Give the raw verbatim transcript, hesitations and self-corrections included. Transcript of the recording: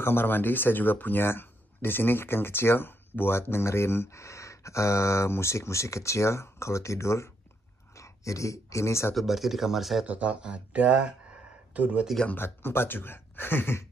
Kamar mandi saya juga punya di sini yang kecil buat dengerin uh, musik-musik kecil kalau tidur. Jadi ini satu, berarti di kamar saya total ada tuh dua, tiga, empat, empat juga.